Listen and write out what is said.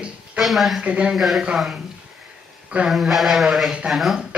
Temas que tienen que ver con la labor esta, ¿no?